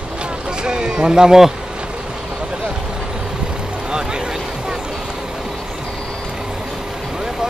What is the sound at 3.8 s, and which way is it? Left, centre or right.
Vehicle, right.